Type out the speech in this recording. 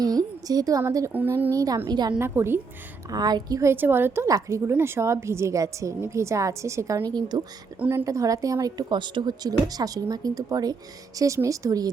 যেহেতু আমাদের উনান নেই, আমি রান্না করি। আর কি হয়েছে বলো তো, লাকড়িগুলো না সব ভিজে গেছে, মানে ভেজা আছে, সে কারণে কিন্তু উনানটা ধরাতে আমার একটু কষ্ট হচ্ছিলো। শাশুড়ি মা কিন্তু পরে শেষমেশ ধরিয়ে।